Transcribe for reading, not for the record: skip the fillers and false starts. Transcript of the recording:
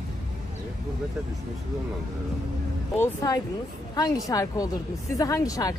Gurbete düşmüşüz ondandır herhalde. Olsaydınız hangi şarkı olurdunuz? Size hangi şarkı